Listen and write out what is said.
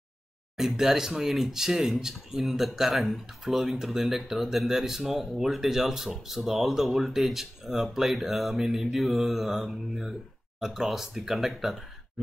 If there is no any change in the current flowing through the inductor, then there is no voltage also. So all the voltage applied, across the conductor.